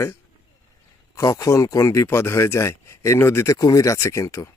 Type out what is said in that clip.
কখন কোন বিপদ হয়ে যায়। এই নদীতে কুমির আছে কিন্তু।